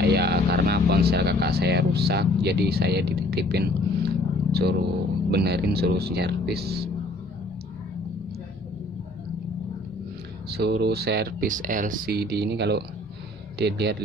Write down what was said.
Ya, karena ponsel kakak saya rusak, jadi saya dititipin suruh benerin, suruh servis LCD ini. Kalau dilihat.